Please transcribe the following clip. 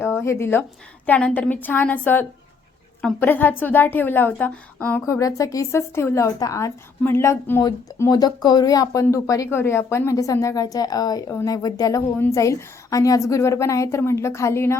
हे दिलं. त्यानंतर मी छान असं प्रसादसुद्धा ठेवला होता, खोबऱ्याचा किसच ठेवला होता. आज म्हटलं मोदक करूया आपण, दुपारी करूया आपण, म्हणजे संध्याकाळच्या नैवेद्याला होऊन जाईल. आणि आज गुरुवार पण आहे, तर म्हटलं खाली ना.